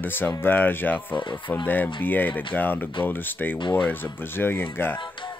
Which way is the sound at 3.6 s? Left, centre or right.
Left.